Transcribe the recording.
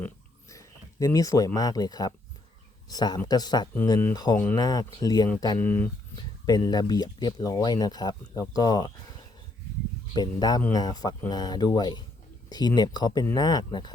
เล่มนี้สวยมากเลยครับ สามกษัตริย์เงินทองนาคเรียงกันเป็นระเบียบเรียบร้อยนะครับ แล้วก็ เป็นด้ามงาฝักงาด้วย ที่เหน็บเขาเป็นนาคนะครับ